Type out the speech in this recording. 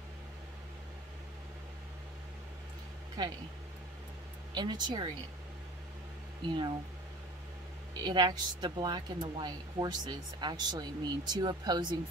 Okay. In the Chariot, you know, it actually, the black and the white horses actually mean two opposing